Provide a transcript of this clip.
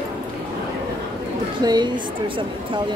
The place, there's an Italian.